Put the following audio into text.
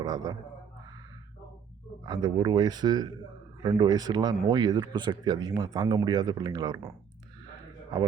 வராதா? அந்த 1 வயசு 2 வயசுலாம் நோய் எதிர்ப்பு சக்தி அதிகமாக தாங்க முடியாத பிள்ளைங்களாக இருக்கும். அவர்.